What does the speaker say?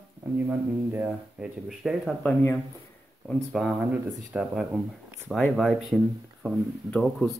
An jemanden, der welche bestellt hat bei mir. Und zwar handelt es sich dabei um zwei Weibchen von Dorcus